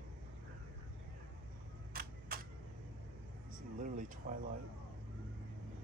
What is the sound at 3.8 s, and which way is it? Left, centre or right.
Air conditioning, right.